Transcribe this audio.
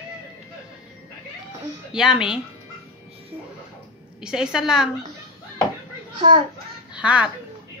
Yummy? Isa-isa lang. Hot. Hot.